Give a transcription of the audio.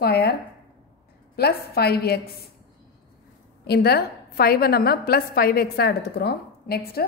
Square plus 5x. இந்த 5 நம்ம plus 5x எடுத்துக்கிறோம். நெக்ஸ்ட்டு.